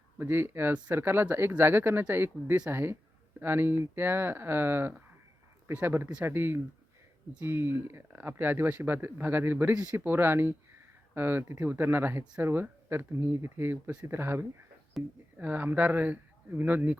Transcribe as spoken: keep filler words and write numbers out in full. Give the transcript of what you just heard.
म्हणजे अ, सरकारला जा एक जागा करण्याचा एक उद्देश आहे आणि त्या अ, पेशा भरतीसाठी जी आपल्या आदिवासी भाग भागातील बरीचशी पोरं आणि अ, तिथे उतरणार आहेत सर्व, तर तुम्ही तिथे उपस्थित राहावे. अ, आमदार विनोद निकम.